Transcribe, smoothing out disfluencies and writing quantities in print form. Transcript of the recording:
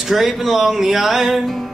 Scraping along the iron.